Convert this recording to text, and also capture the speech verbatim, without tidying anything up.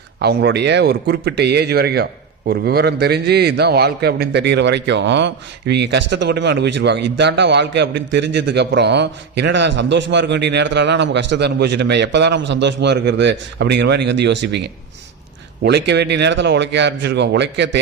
அவங்களுடைய ஒரு குறிப்பிட்ட ஏஜ் வரைக்கும், ஒரு விவரம் தெரிஞ்சு இதுதான் வாழ்க்கை அப்படின்னு தெரிகிற வரைக்கும் இவங்க கஷ்டத்தை மட்டுமே அனுபவிச்சிருப்பாங்க. இதாண்டா வாழ்க்கை அப்படின்னு தெரிஞ்சதுக்கு அப்புறம் என்னடா சந்தோஷமா இருக்க வேண்டிய நேரத்துலலாம் நம்ம கஷ்டத்தை அனுபவிச்சிட்டோமே, எப்பதான் நம்ம சந்தோஷமா இருக்கிறது அப்படிங்கிற மாதிரி நீங்கள் வந்து யோசிப்பீங்க. உழைக்க வேண்டிய நேரத்தில் உழைக்க ஆரம்பிச்சிருக்கோம். உழைக்க.